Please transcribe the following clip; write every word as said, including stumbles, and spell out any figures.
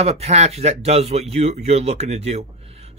A patch that does what you, you're looking to do.